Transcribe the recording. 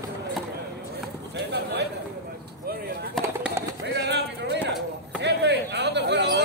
Mira el árbitro, mira. Jefe, ¿a dónde fue la bola?